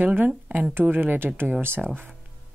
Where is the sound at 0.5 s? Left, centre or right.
Right.